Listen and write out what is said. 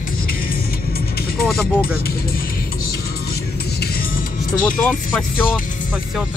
Какого-то бога. Что вот он спасет.